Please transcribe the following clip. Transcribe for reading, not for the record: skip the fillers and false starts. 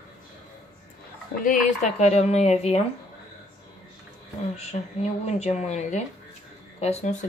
Uleiul ăsta care îl mai avem, așa, ne ungem mâinile ca să nu se